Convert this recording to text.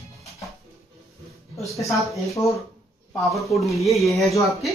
उसके साथ एक और पावर कोड मिली है, ये है जो आपके।